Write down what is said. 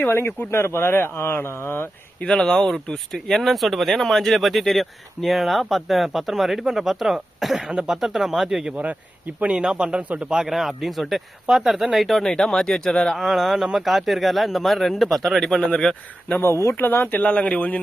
வழங்கி கூட்டினாரு போறாரு. ஆனா இதுல தான் ஒரு ட்விஸ்ட் என்னன்னு சொல்லிட்டு பார்த்தீங்கன்னா, நம்ம அஞ்சலியை பத்தி தெரியும். நீ ஏன்னா பத்திரமா ரெடி பண்ற பத்திரம், அந்த பத்திரத்தை நான் மாத்தி வைக்க போறேன், இப்போ நீ என்ன பண்றேன்னு சொல்லிட்டு பாக்குறேன் அப்படின்னு சொல்லிட்டு பத்திரத்தை நைட்டோட நைட்டா மாத்தி வச்சிடறாரு. ஆனா நம்ம காத்து இருக்காருல, இந்த மாதிரி ரெண்டு பத்திரம் ரெடி பண்ணி வந்திருக்காரு. நம்ம வீட்டுல தான் தில்லாலங்கடி ஒளிஞ்சு.